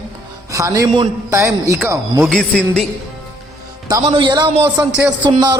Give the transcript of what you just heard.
Honeymoon time ఇక ముగిసింది. తమను ఎలా మోసం చేస్తున్నారు?